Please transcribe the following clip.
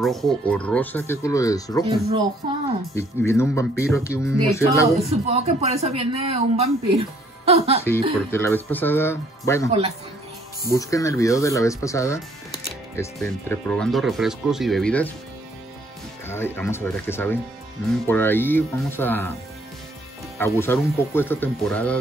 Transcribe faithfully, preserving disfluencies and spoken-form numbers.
Rojo o rosa, ¿qué color es? Rojo. Es rojo. Y viene un vampiro aquí, un De murciélago. Hecho, supongo que por eso viene un vampiro. Sí, porque la vez pasada, bueno, Por la sangre. Busquen el video de la vez pasada, este, entre probando refrescos y bebidas. Ay, vamos a ver a qué sabe. Mm, por ahí vamos a abusar un poco esta temporada.